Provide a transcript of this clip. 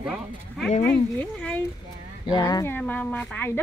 Hát hay, diễn hay. Dạ. Mà tài đức.